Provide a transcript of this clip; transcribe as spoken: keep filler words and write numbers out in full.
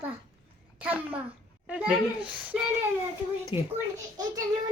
ঠাম্মা। দেখি। না না না, তুমি ঠিক। কোন এটা।